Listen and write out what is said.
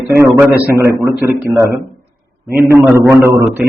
எத்தனை உபதேசங்களை கொடுத்திருக்கின்றார்கள். மீண்டும் அது போன்ற ஒரு.